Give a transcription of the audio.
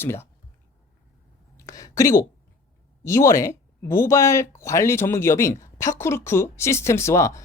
있습니다. 그리고 2월에 모바일 관리 전문 기업인 파쿠르크 시스템스와